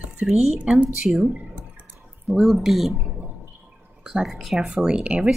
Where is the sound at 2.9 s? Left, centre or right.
Right.